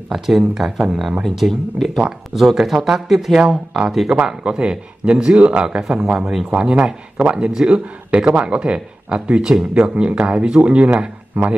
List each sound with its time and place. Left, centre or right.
0.1 s a man's voice: centre; by 11.5 s right